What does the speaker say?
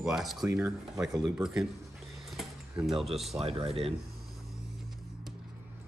Glass cleaner, like a lubricant, and they'll just slide right in.